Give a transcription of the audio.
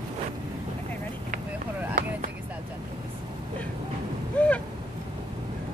Okay, ready? Wait, hold on. I gotta take a Snapchat of this.